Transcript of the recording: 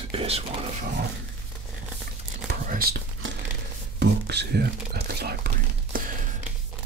Is one of our prized books here at the library.